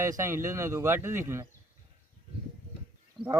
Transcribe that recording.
सांगितलं ना, तो गाठच घेतलं नाही.